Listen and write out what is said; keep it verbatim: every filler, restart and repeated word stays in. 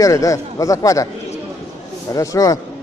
Первый, да? Два захвата. Хорошо.